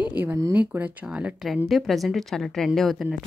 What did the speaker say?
ఇవన్నీ కూడా చాలా ట్రెండ్, ప్రజెంట్ చాలా ట్రెండ్ అవుతున్నట్టు.